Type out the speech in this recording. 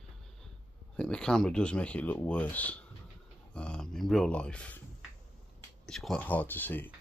I think the camera does make it look worse. In real life, it's quite hard to see.